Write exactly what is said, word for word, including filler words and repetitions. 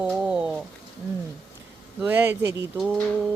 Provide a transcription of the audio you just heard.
음, 로얄 젤리도.